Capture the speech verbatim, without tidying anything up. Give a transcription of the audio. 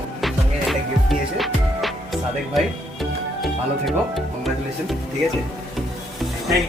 সঙ্গে একটা গিফট নিয়েছে সাদেক ভাই। ভালো থেকো, কংগ্রাচুলেশন, ঠিক আছে? Thank.